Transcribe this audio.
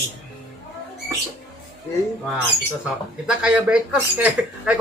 Wah, kita kayak bakers, kayak.